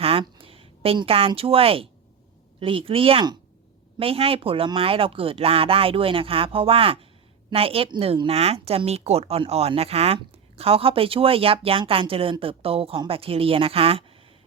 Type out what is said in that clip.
เป็นการช่วย หลีกเลี่ยง ไม่ให้ผลไม้เราเกิดราได้ด้วยนะคะ เพราะว่า ใน F1 นะจะมีกรดอ่อนๆนะคะ เขาเข้าไปช่วยยับยั้งการเจริญเติบโตของแบคทีเรียนะคะ